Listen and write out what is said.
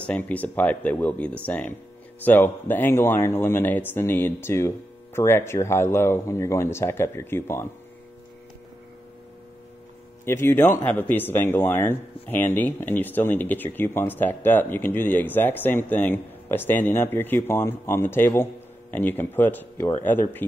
Same piece of pipe, they will be the same. So the angle iron eliminates the need to correct your high-low when you're going to tack up your coupon. If you don't have a piece of angle iron handy and you still need to get your coupons tacked up, you can do the exact same thing by standing up your coupon on the table, and you can put your other piece.